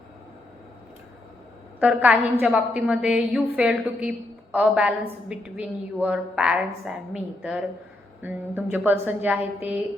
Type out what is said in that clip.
तर काहींच्या बाबतीमध्ये you fail to keep a balance between your parents and me. तर तुमचे पर्सन जे आहे ते.